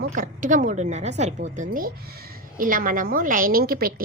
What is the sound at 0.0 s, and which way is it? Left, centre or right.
A woman's voice, right.